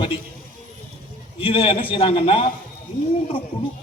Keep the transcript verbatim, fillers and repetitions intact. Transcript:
படி. இதை என்ன செய்யறாங்கன்னா மூன்று குழு.